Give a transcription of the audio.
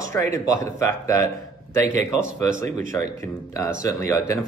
Frustrated by the fact that daycare costs, firstly, which I can certainly identify.